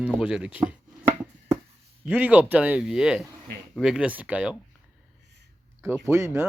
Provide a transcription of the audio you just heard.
거죠, 이렇게. 유리가 없잖아요, 위에. 네. 왜 그랬을까요? 그 보이면.